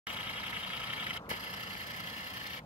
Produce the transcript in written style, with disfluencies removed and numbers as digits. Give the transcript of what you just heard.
(no speech)